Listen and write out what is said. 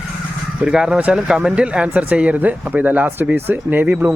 ഒരു കാരണവശാലും കമൻറ്റിൽ ആൻസർ ചെയ്യരുത്. അപ്പോൾ ഇതാ last piece navy blue.